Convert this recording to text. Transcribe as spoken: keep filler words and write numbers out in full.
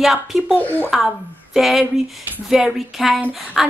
There are people who are very, very kind, and